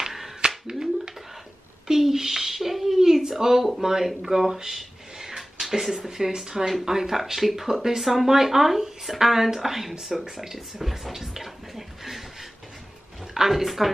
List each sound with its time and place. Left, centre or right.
0.0 s finger snapping: centre
0.7 s a sound: centre
1.9 s speech: centre
10.1 s bathtub: centre
13.2 s speech: centre